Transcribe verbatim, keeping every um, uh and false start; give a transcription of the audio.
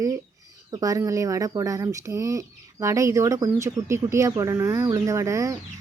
இப்போ பாருங்களேன், வடை போட ஆரம்பிச்சிட்டேன். வடை இதோட கொஞ்சம் குட்டி குட்டியாக போடணும் உளுந்த வடை.